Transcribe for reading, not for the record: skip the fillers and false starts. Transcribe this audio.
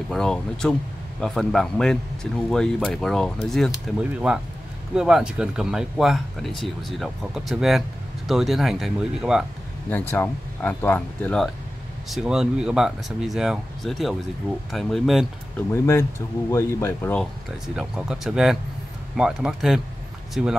Pro nói chung và phần bảng main trên Huawei Y7 Pro nói riêng thay mới với các bạn. Các bạn chỉ cần cầm máy qua các địa chỉ của di động cao cấp.vn, chúng tôi tiến hành thay mới với các bạn nhanh chóng, an toàn và tiện lợi. Xin cảm ơn quý vị các bạn đã xem video giới thiệu về dịch vụ thay mới main, đổi mới main cho Huawei Y7 Pro tại di động cao cấp.vn. Mọi thắc mắc thêm xin vui lòng.